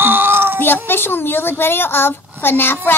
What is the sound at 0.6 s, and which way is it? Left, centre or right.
Speech, left.